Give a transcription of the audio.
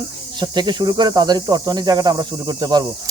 থেকে শুরু করে তাদের একটু অর্থনৈতিক জায়গাটা আমরা শুরু করতে পারবো।